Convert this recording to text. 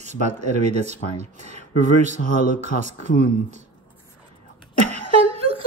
But anyway, that's fine. Reverse Holo Cascoon. Look